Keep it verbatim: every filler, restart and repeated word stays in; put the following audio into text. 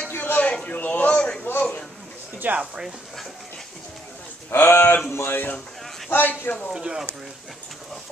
Thank you, Lord. Thank you, Lord. Glory, glory. Good job, Fred. Amen. Thank you, Lord. Good job, Fred.